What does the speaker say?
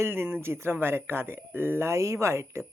നിന്നും ചിത്രം വരക്കാതെ ലൈവായിട്ട്.